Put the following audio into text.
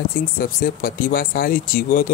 सिंह सबसे प्रतिभाशाली जीवो।